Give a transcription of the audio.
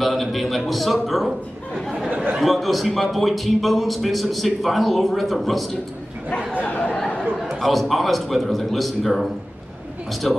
Bun and being like, what's up, girl? You want to go see my boy T-Bone spin some sick vinyl over at the Rustic? I was honest with her. I was like, listen, girl, I still